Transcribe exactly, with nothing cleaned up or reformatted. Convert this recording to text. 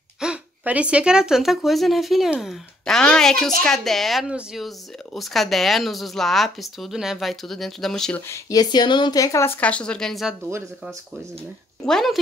Parecia que era tanta coisa, né, filha? Ah, é que os cadernos e os, os cadernos, os lápis, tudo, né? Vai tudo dentro da mochila. E esse ano não tem aquelas caixas organizadoras, aquelas coisas, né? Ué, não tem.